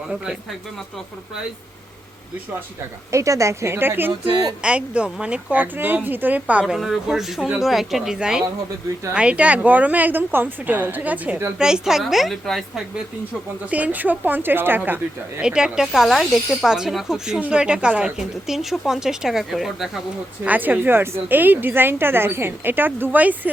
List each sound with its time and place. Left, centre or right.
3.1 s a woman's voice: right
4.6 s a woman's voice: centre
6.7 s a woman's voice: centre; by 11.3 s right
11.5 s speech: centre
13.7 s a woman's voice: centre
15.4 s a woman's voice: centre
16.0 s a woman's voice: centre
20.5 s a woman's voice: right